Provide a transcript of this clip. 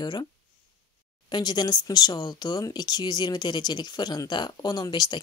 Önceden ısıtmış olduğum 220 derecelik fırında 10-15 dakika.